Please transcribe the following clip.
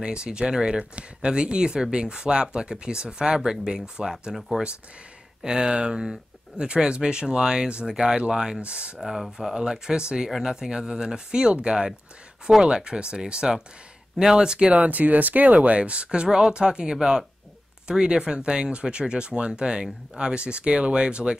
AC generator, of the ether being flapped like a piece of fabric being flapped. And of course, the transmission lines and the guidelines of electricity are nothing other than a field guide for electricity. So now let's get on to scalar waves, because we're all talking about three different things which are just one thing. Obviously, scalar waves,